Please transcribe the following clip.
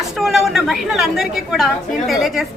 రాష్ట్రంలో ఉన్న మహిళలందరికీ కూడా నేను తెలియజేస్తున్నాను.